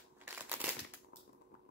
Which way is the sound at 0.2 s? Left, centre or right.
Centre.